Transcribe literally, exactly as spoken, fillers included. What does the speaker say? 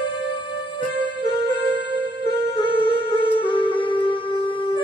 (no speech)